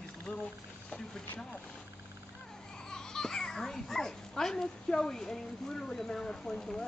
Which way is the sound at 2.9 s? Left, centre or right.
Centre.